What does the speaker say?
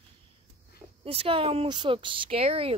This guy almost looks scary